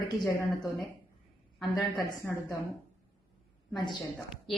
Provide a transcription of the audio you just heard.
ఇప్పటికీ జగనన్నతోనే అందరం కలిసి నడుద్దాము, మంచి చేద్దాం.